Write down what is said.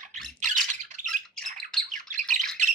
(no speech)